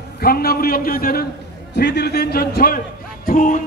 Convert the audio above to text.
강남으로 연결되는 제대로 된 전철, 좋은.